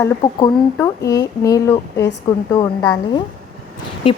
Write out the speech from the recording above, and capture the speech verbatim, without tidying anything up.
కలుపుకుంటూ ఈ నీళ్ళు వేసుకుంటూ ఉండాలి.